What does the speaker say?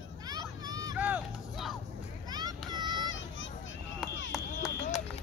Go!